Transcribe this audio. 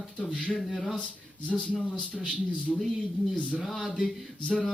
Вже не раз зазнала страшні злидні, зради.